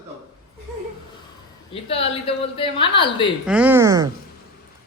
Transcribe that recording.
इथं आली तर बोलते मान आलते. हम्म.